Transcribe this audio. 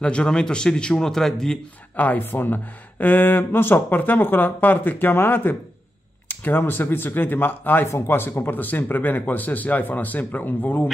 L'aggiornamento 16.1.3 di iPhone. Non so, partiamo con la parte chiamate. Chiamiamo il servizio clienti, ma iPhone qua si comporta sempre bene, qualsiasi iPhone ha sempre un volume.